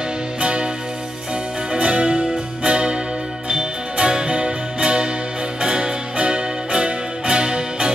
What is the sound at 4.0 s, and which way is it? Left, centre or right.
Music, right.